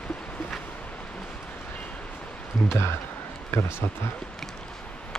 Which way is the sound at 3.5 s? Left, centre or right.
Left.